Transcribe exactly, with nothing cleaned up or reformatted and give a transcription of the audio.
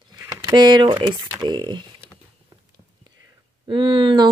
Pero este... No.